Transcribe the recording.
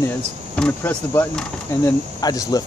Is I'm going to press the button and then I just lift.